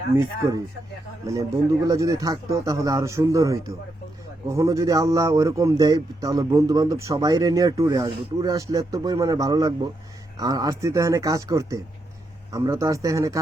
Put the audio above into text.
Miss করি। মানে বন্ধুগুলো যদি থাকতো তাহলে আরো সুন্দর হইতো। কখনো যদি আল্লাহ ওরকম দেয় তাহলে বন্ধু বান্ধব সবাই নিয়ে ট্যুরে আসবো। ট্যুরে আসলে এত পরিমাণে ভালো লাগবো। আর আসছি তো এখানে কাজ করতে, আমরা তো আসছি এখানে।